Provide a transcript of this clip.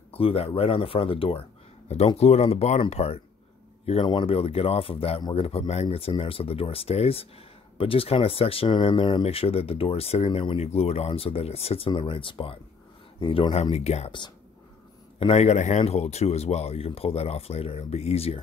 Glue that right on the front of the door. Now don't glue it on the bottom part. You're going to want to be able to get off of that, and we're going to put magnets in there so the door stays. But just kind of section it in there and make sure that the door is sitting there when you glue it on so that it sits in the right spot and you don't have any gaps. And now you got a handhold too as well. You can pull that off later. It'll be easier.